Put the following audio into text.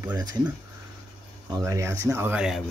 परेको छैन, अगाडि आएको छैन। अगाडि आयो।